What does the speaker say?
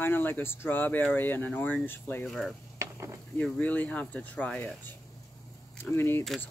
Kind of like a strawberry and an orange flavor. You really have to try it. I'm going to eat this.